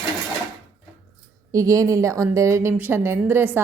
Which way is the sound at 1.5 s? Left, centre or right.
Right.